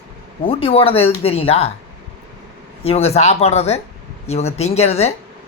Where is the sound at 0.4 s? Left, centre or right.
Left.